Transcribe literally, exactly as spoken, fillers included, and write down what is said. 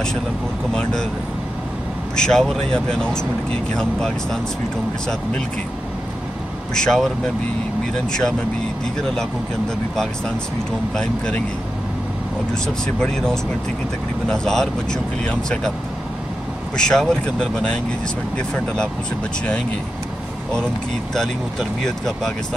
माशाअल्लाह core commander Peshawar ने यहाँ पे अनाउंसमेंट की कि हम पाकिस्तान स्वीट होम के साथ मिल के पेशावर में भी, मीरन शाह में भी, दीगर इलाकों के अंदर भी पाकिस्तान स्वीट होम कायम करेंगे। और जो सबसे बड़ी अनाउंसमेंट थी कि तकरीबन हज़ार बच्चों के लिए हम सेटअप पेशावर के अंदर बनाएंगे, जिसमें डिफरेंट इलाकों से बच्चे आएंगे और उनकी तालीम व तरबियत का पाकिस्तान।